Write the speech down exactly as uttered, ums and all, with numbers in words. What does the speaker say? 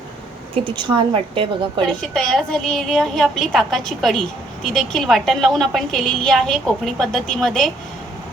किती छान वाटते बघा कढी. अशी तयार झालेली आहे आपली ताकाची कढी. ती देखील वाटण लावून आपण केलेली आहे कोकणी पद्धतीमध्ये.